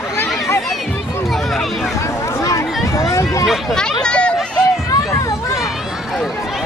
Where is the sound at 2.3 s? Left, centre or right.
Left.